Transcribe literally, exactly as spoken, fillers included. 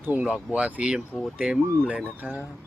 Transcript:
ทุ่งดอกบัวสีชมพูเต็มเลยนะครับ